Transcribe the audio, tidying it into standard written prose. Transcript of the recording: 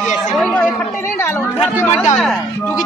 ऐसे। खट्टे नहीं डालो, खट्टे मत डालो क्योंकि।